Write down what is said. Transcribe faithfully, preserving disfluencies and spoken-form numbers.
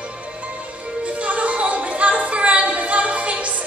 Without a home, without a friend, without a face.